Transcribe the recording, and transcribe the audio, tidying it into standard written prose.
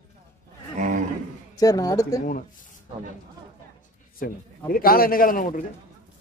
சரிண்ணா, அடுத்து 3. ஆமாம், சரி. இது காலை என்ன காலம் போட்டிருக்கு?